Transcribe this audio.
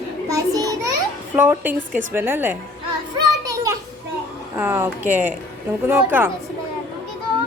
പക്ഷേ ഇത് floating sketch pen അല്ലേ? ഫ്ലോട്ടിംഗ്. ആ, ഓക്കെ, നമുക്ക് നോക്കാം. നമുക്കിത്.